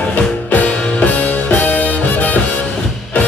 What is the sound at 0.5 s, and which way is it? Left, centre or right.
Music, left.